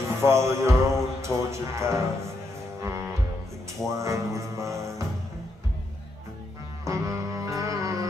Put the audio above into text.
Follow your own tortured path, entwined with mine.